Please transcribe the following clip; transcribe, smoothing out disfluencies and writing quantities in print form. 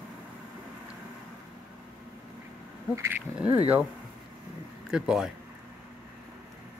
There you go. Good boy.